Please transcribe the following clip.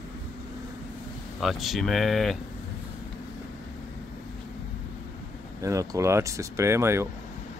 Ačime. Eno, kolači se spremaju.